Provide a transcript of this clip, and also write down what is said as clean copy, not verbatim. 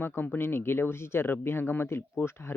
कंपनीने गेल्या वर्षीच्या रब्बी हंगामातील पोस्ट.